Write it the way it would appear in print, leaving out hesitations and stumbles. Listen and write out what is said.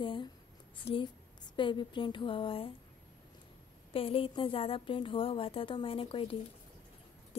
Sleeves पे भी print हुआ हुआ है। पहले इतना ज़्यादा प्रिंट हुआ हुआ था तो मैंने कोई।